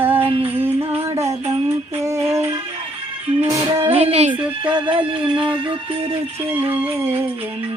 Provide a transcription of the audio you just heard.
ನೀ ನೋಡದಂತೆ, ನೆರಳಲ್ಲಿ ಸುಖದಲ್ಲಿ ನಗುತ್ತಿರು ಚೆಲುವೆ.